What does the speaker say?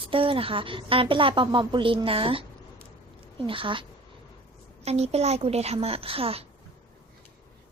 เตอร์นะคะ อันนั้นเป็นลายปอมปอมปุรินนะ นี่นะคะ อันนี้เป็นลายกูเดทามะค่ะ